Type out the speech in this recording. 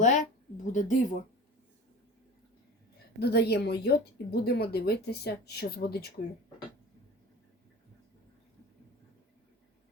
Але буде диво. Додаємо йод і будемо дивитися, що з водичкою.